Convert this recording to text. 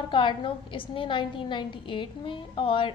कार्डनो, इसने 1998 में और।